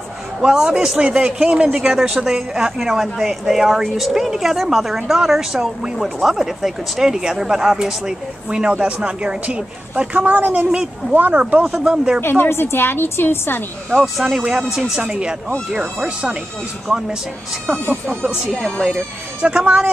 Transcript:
Well, obviously they came in together, so they, you know, and they are used to being together, mother and daughter, so we would love it if they could stay together, but obviously we know that's not guaranteed. But come on in and meet one or both of them. They're And there's a daddy too, Sonny. Oh, Sonny, we haven't seen Sonny yet. Oh, dear, where's Sonny? He's gone missing, so we'll see him later. So come on in.